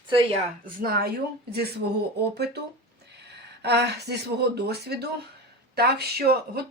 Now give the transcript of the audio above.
Це я знаю зі свого опиту, зі свого досвіду. Так що.